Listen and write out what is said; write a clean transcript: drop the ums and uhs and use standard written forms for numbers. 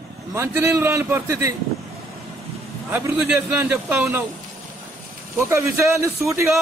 మంచినీళ్ళు రాని పరిస్థితి. అభివృద్ధి చేసినా అని చెప్తా ఉన్నావు. ఒక విషయాన్ని సూటిగా.